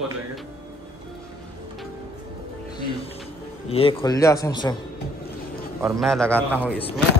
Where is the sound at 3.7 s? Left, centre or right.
Centre.